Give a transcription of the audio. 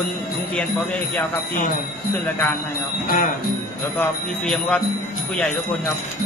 ลุงเทียนปอเปียแก้วครับที่ขึ้นรายการให้ครับ แล้วก็พี่เฟียมก็ผู้ใหญ่ทุกคนครับ